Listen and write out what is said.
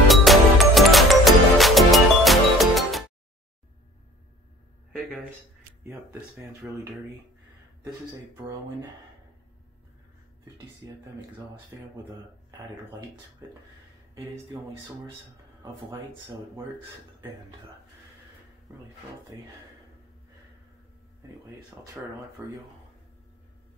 Hey guys, yep, this fan's really dirty. This is a Broan 50 CFM exhaust fan with a added light to it. It is the only source of light, so it works, and really filthy. Anyways, I'll turn it on for you.